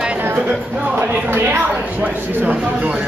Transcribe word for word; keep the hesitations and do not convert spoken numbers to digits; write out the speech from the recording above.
No, in reality.